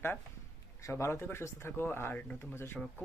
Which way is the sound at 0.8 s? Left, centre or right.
Left.